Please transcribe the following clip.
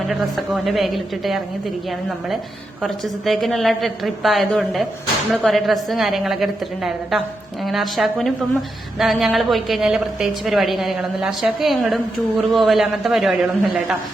ഓന്റെ ഡ്രസ്സൊക്കെ ഓന്റെ ബാഗിലിട്ടിട്ട് ഇറങ്ങി തിരിക്കുകയാണ്. നമ്മൾ കുറച്ച് ദിവസത്തേക്കിനുള്ള ട്രിപ്പ് ആയതുകൊണ്ട് നമ്മൾ കുറേ ഡ്രസ്സും കാര്യങ്ങളൊക്കെ എടുത്തിട്ടുണ്ടായിരുന്നു കേട്ടോ. അങ്ങനെ അർഷാക്കുവിനും ഇപ്പം ഞങ്ങൾ പോയി കഴിഞ്ഞാൽ പ്രത്യേകിച്ച് പരിപാടിയും കാര്യങ്ങളൊന്നുമില്ല. അർഷാക്ക് എങ്ങോട്ടും ടൂർ പോവല അങ്ങനത്തെ പരിപാടികളൊന്നുമില്ല കേട്ടോ.